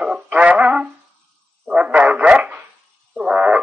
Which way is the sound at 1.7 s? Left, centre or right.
Right.